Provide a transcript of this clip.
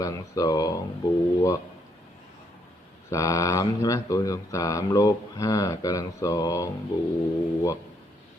ลังสองบวก สามใช่ไหมตัวสองสามลบห้ากำลังสองบวก